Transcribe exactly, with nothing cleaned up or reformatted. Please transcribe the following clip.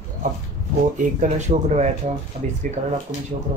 आपको एक colour show करवाया था, अब इसके कलर आपको मैं शो करवा।